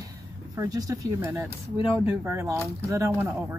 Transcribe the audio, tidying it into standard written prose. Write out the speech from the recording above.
For just a few minutes. We don't do very long because I don't want to over.